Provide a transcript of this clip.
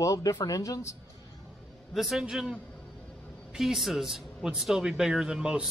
12 different engines. This engine pieces would still be bigger than most